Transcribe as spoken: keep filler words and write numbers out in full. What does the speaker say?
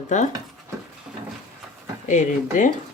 Da eridi.